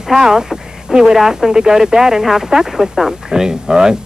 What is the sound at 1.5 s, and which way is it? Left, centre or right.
Speech, right.